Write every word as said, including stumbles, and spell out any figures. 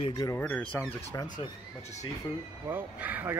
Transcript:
A good order. It sounds expensive. Bunch of seafood. Well, I got